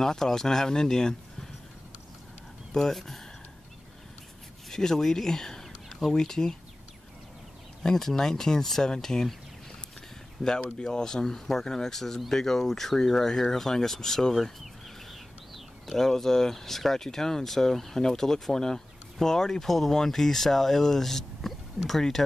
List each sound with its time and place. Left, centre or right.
0.0 s speech: centre
2.7 s speech: centre
4.6 s speech: centre
7.8 s speech: centre
10.4 s speech: centre
15.5 s speech: centre